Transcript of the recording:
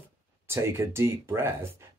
Take a deep breath.